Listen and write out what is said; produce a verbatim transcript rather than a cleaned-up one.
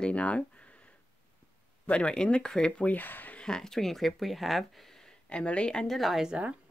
Know. But anyway, in the crib we have, swinging crib, we have Emily and Eliza.